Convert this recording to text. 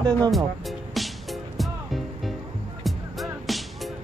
No.